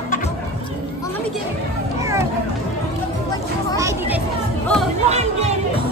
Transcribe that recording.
Oh, let me get it. Oh, London.